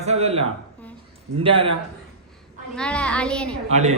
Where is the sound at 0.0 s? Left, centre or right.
Centre.